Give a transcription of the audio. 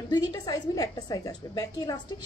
দুই তিনটা সাইজ মিলে একটা সাইজ আসবে। ব্যাকে ইলাস্টিক।